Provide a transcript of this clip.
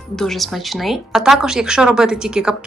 Дуже смачний. А також, якщо робити тільки капкейк,